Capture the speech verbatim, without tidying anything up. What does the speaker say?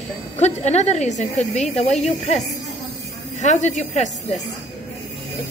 Could another reason could be the way you press. How did you press this?